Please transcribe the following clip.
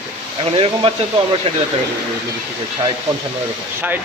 এখন এরকম বাচ্চা তো আমরা 60,000 টাকা করে বিক্রি করি, 60-55 এরকম। 60।